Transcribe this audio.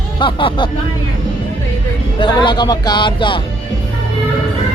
แต่เวลากรรมการจ้ะ